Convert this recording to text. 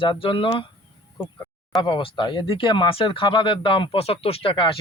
যার জন্য খুব খারাপ অবস্থা। এদিকে মাছের খাবারের দাম 75 টাকা, 80।